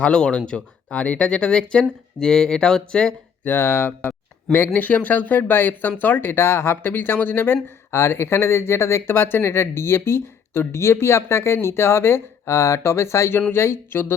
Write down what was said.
ভালো বরঞ্চ। আর এটা যেটা দেখছেন যে এটা হচ্ছে ম্যাগনেসিয়াম সালফেট বা এপসাম সল্ট, এটা হাফ টেবিল চামচ নেবেন। আর এখানে যেটা দেখতে পাচ্ছেন এটা ডিএপি। তো ডিএপি আপনাকে নিতে হবে টবের সাইজ অনুযায়ী 14।